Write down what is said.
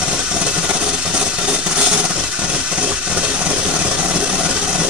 (no speech)